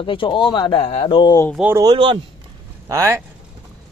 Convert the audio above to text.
Cái chỗ mà để đồ vô đối luôn. Đấy.